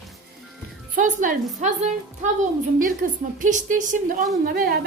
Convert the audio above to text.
Soslarımız hazır. Tavuğumuzun bir kısmı pişti. Şimdi onunla beraber